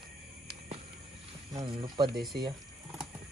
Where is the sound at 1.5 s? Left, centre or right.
Centre.